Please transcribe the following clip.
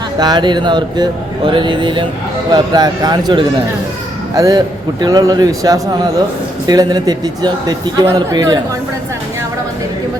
താഴെ ഇരുന്നവർക്ക് ഓരോ രീതിയിലും കാണിച്ചു കൊടുക്കുന്നതാണ്. അത് കുട്ടികളുള്ളൊരു വിശ്വാസമാണോ അതോ കുട്ടികളെന്തെങ്കിലും തെറ്റിക്കുമോ എന്നുള്ള പേടിയാണോ? കോൺഫിഡൻസ് ആണ്. ഞാൻ അവിടെ വന്നിരിക്കുമ്പോൾ.